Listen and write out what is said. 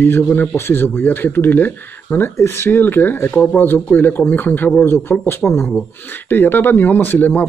20 হ'ব নে 25 হ'ব, ইয়াত সেইটো দিলে মানে এই চিৰিয়েলকৈ 1ৰ পৰা যোগ কৰিলে ক্ৰমিক সংখ্যাবোৰৰ যোগফল 55 হ'ব। এতিয়া ইয়াতে এটা নিয়ম আছিলে, মই।